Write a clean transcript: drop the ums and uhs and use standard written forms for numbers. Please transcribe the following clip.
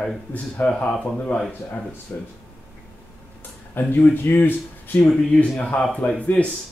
This is her harp on the right at Abbotsford. And you would use, she would be using a harp like this.